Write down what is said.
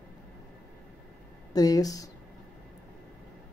3.